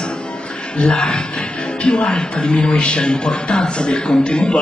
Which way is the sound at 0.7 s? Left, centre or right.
Left.